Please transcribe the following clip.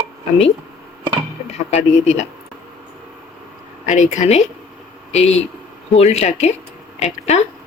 আমি ঢাকা দিয়ে দিলাম। আর এখানে এই হোলটাকে একটা